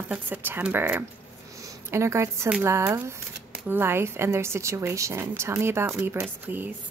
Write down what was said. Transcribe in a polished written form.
Of September. In regards to love, life, and their situation, tell me about Libras, please.